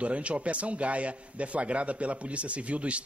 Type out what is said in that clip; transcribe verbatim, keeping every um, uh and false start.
Durante a Operação Gaia, deflagrada pela Polícia Civil do Estado.